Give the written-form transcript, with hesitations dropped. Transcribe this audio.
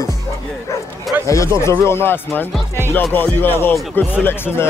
Yeah. Hey, your dogs are real nice, man. You lot got a good selection there.